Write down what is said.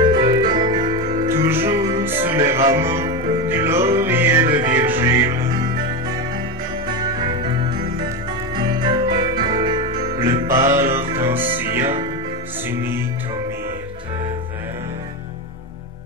Toujours sous les rameaux du laurier de Virgile, le pâle hortensia s'unit au myrte vert.